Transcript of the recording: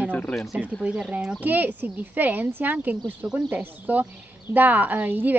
Terreno, Dal tipo di terreno, che si differenzia anche in questo contesto dai